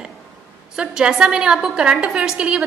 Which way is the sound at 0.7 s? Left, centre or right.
Centre.